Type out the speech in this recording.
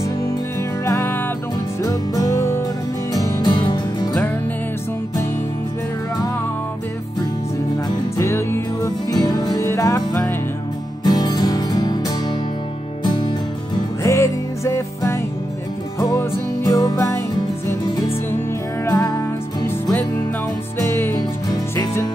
Arrived only took but a minute. Learned there's some things better off if freezing. I can tell you a few that I found. Well, hate is a thing that can poison your veins and gets in your eyes when you're sweating on stage, shifting.